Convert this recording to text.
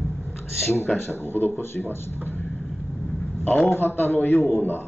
新会社が施しました。青旗のような。